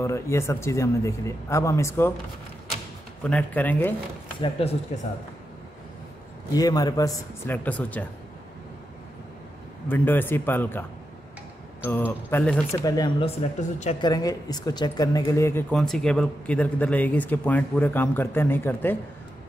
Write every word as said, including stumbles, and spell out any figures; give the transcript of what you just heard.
और ये सब चीज़ें हमने देख ली। अब हम इसको कनेक्ट करेंगे सिलेक्टर स्विच के साथ। ये हमारे पास सिलेक्टर स्विच है विंडो एसी पर्ल का। तो पहले सबसे पहले हम लोग selector switch check करेंगे। इसको चेक करने के लिए कि कौन सी केबल किधर किधर लगेगी, इसके पॉइंट पूरे काम करते हैं नहीं करते।